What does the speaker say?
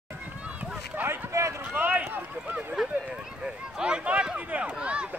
Vai, Pedro, vai! Vai, máquina!